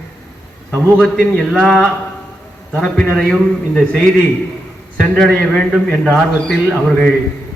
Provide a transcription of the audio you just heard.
சமூகத்தின் எல்லா தரப்பினரையும் இந்த செய்தி சென்றடைய வேண்டும் என்ற ஆர்வத்தில் அவர்கள்.